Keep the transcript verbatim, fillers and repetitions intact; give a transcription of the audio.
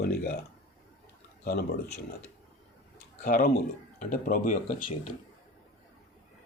ధ్వనిగా కనబడుచున్నది. కరములు అంటే ప్రభు యొక్క చేతులు.